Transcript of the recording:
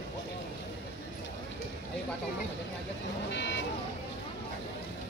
Ayo Pak Tommy.